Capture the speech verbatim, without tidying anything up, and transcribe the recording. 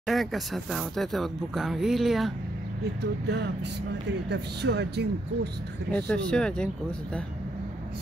Какая красота. Вот это вот бугенвиллия. И туда, посмотри, это все один куст. Это все один куст, да.